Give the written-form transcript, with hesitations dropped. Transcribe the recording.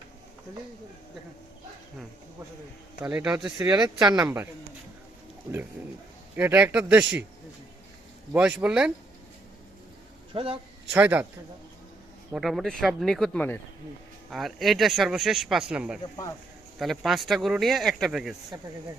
দেখেন। তাহলে এটা হচ্ছে সিরিয়ালের 4 নাম্বার। এটা একটা দেশি। বয়স বললেন? 6 দাঁত। 6 দাঁত, মোটামুটি সব নিখুঁত মানের। আর এইটা সর্বশেষ 5 নাম্বার। এটা 5। তাহলে 5টা গরু নিয়ে একটা প্যাকেজ। একটা প্যাকেজ।